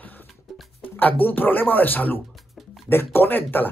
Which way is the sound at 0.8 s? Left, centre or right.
Left.